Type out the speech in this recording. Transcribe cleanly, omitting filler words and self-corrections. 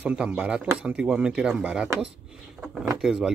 Son tan baratos, antiguamente eran baratos. Antes valían.